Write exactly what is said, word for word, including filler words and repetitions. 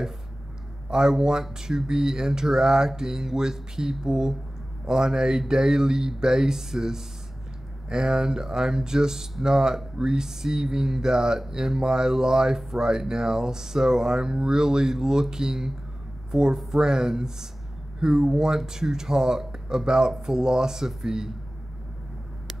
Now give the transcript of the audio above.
I want to be interacting with people on a daily basis, and I'm just not receiving that in my life right now. So I'm really looking for friends who want to talk about philosophy.